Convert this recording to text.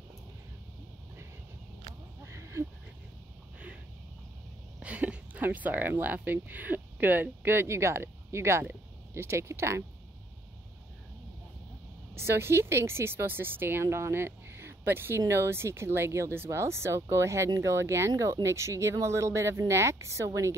I'm sorry, I'm laughing. Good, good, you got it. You got it. Just take your time. So he thinks he's supposed to stand on it, but he knows he can leg yield as well. So go ahead and go again. Go make sure you give him a little bit of neck so when he